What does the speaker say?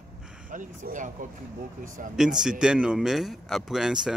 On dit que c'était encore plus beau que ça. Une cité nommée après un saint.